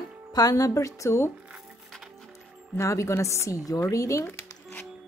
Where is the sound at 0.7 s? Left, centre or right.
Left.